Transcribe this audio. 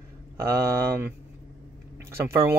Some firmware.